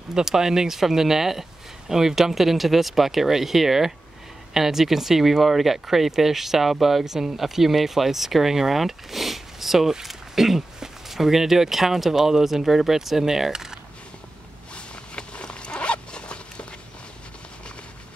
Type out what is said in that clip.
The findings from the net, and we've dumped it into this bucket right here. And as you can see, we've already got crayfish, sowbugs, and a few mayflies scurrying around. So we're gonna do a count of all those invertebrates in there.